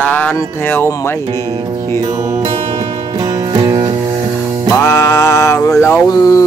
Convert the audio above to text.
Tan theo mây chiều. Bằng lòng.